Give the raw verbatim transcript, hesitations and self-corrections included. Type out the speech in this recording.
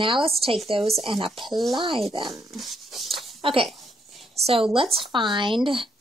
Now let's take those and apply them. Okay, so let's find